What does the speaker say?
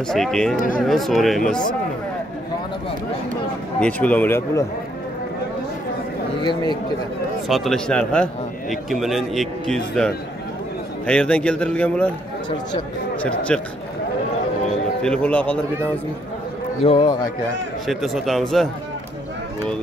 Sekin so'raymiz. Necha puldan bo'lyapti bular? 22dan. Sotilish narxi 2 million 200 dan. Qayerdan keltirilgan bular? Chirchiq. Chirchiq. Bo'ldi. Telefonlar qoldirib ketamizmi? Yo'q aka. Shu yerda sotamiz a? Bo'ldi.